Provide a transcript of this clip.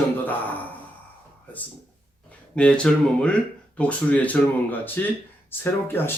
연도다 했습니다. 내 젊음을 독수리의 젊음같이 새롭게 하시.